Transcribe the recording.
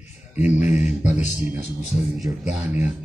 In Palestina, sono stato in Giordania.